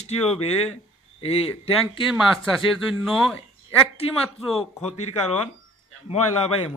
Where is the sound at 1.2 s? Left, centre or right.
Centre.